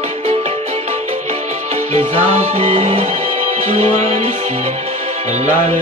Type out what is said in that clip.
Le zampi, loin d'ici.